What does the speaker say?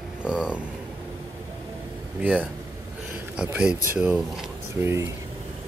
Yeah, I paid till 3.